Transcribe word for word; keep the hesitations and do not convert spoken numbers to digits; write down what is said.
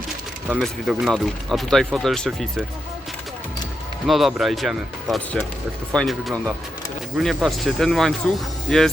Tam jest widok na dół, a tutaj fotel szeficy. No dobra, idziemy. Patrzcie, jak to fajnie wygląda. Ogólnie patrzcie, ten łańcuch jest.